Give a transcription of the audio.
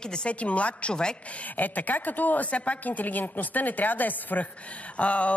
Десети млад човек е така, като все пак интелигентността не трябва да е свръх.